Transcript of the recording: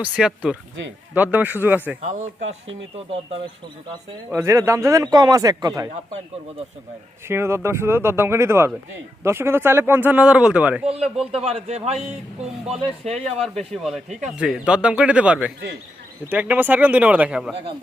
76। জি। দরদামের সুযোগ আছে? হালকা সীমিত দরদামের সুযোগ আছে। যেটা দাম চাচ্ছেন কম আছে এক কথায়। আপ্যায়ন করবো দর্শক ভাই। সীমিত দরদামের সুযোগ, দরদাম করে নিতে পারবে। জি। দর্শক কিন্তু চাইলে 55,000 বলতে পারে। বললে বলতে পারে, যে ভাই কম বলে সেই আবার বেশি বলে, ঠিক আছে? জি, দরদাম করে নিতে পারবে। জি। তো এক নম্বর সাইড, দুই নম্বর দেখে আমরা। দেখান।